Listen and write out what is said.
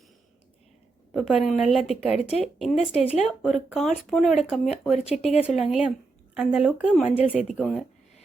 இப்போ பாருங்கள், நல்லா திக்காயிடுச்சு. இந்த ஸ்டேஜில் ஒரு 1/4 ஸ்பூனை விட கம்மியாக, ஒரு சிட்டிகை சொல்லுவாங்க இல்லையா, அந்த அளவுக்கு மஞ்சள் சேர்த்திக்கோங்க.